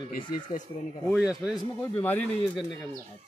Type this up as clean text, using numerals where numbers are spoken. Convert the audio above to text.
किसी चीज़ का स्प्रे नहीं करा? कोई स्प्रे, इसमें कोई बीमारी नहीं है इस गन्ने के अंदर।